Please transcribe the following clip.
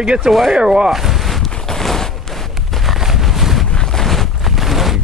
Gets away or what?